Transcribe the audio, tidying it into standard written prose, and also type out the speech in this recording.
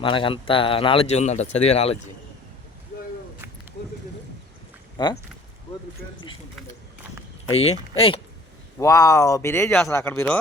మనకంత నాలెడ్జ్ ఉందంట, చదివే నాలెడ్జ్. అయ్యి ఏయ్ వావ్, మీరేం చేస్తారు అక్కడ మీరు?